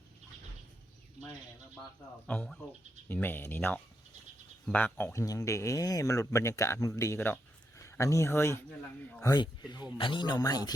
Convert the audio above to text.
แม่แล้วบักก็ โอ้ย นี่แม่นี่เนาะ บากออกเฮ็ดหยังเด้ มันลดบรรยากาศมันดีก็ดอก อันนี้เฮ้ย เฮ้ย เป็นโฮม อันนี้หน่อไม้ท